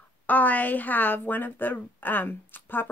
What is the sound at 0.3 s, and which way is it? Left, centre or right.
A woman's voice, left.